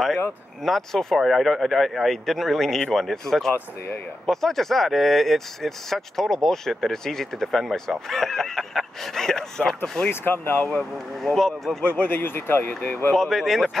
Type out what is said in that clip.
Not so far. I didn't really need one. It's too costly. Yeah. Well, it's not just that. It's such total bullshit that it's easy to defend myself. Yeah, so. If the police come now, what do they usually tell you? In the